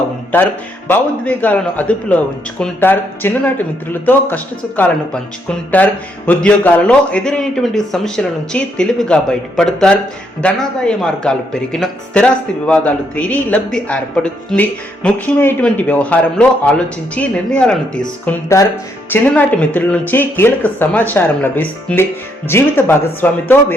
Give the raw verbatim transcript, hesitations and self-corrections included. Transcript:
ఉంటారు. భావోద్వేగాలను అదుపులో ఉంచుకుంటారు. చిన్ననాటి మిత్రులతో కష్టసుఖాలను పంచుకుంటారు. ఉద్యోగాలలో ఎదురైనటువంటి సమస్యల నుంచి తెలివిగా బయటపడతారు. ధనాదాయ మార్గాలు పెరిగిన స్థిరాస్తి వివాదాలు తీరి లబ్ధి ఏర్పడుతుంది. ముఖ్యమైనటువంటి వ్యవహారంలో ఆలోచించి నిర్ణయాలను తీసుకుంటారు. చిన్ననాటి మిత్రుల నుంచి కీలక సమాచారం లభిస్తుంది. జీవిత భాగస్వామితో.